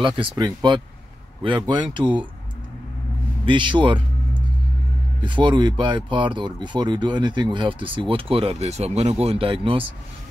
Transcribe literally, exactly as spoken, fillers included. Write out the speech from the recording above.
Lucky Spring, but we are going to be sure before we buy part or before we do anything, we have to see what code are they. So I'm gonna go and diagnose.